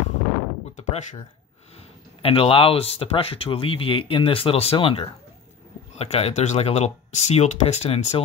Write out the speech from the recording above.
with the pressure, and it allows the pressure to alleviate in this little cylinder. Like there's like a little sealed piston and cylinder.